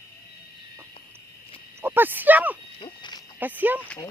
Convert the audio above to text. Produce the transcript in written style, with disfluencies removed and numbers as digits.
โอ้ ปลาเสี่ยม ปลาเสี่ยม